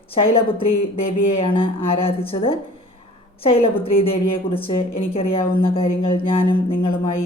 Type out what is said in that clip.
ശൈലപുത്രി ദേവിയെയാണ് ആരാധിച്ചത്. ശൈലപുത്രി ദേവിയെക്കുറിച്ച് എനിക്കറിയാവുന്ന കാര്യങ്ങൾ ഞാനും നിങ്ങളുമായി.